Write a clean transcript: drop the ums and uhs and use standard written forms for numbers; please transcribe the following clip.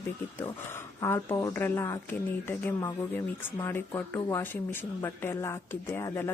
ಬೇಕಿತ್ತು. ಹಾಲು ಪೌಡ್ರೆಲ್ಲ ಹಾಕಿ ನೀಟಾಗಿ ಮಗುಗೆ ಮಿಕ್ಸ್ ಮಾಡಿ ಕೊಟ್ಟು ವಾಷಿಂಗ್ ಮಿಷಿನ್ ಬಟ್ಟೆ ಎಲ್ಲ ಹಾಕಿದ್ದೆ. ಅದೆಲ್ಲ.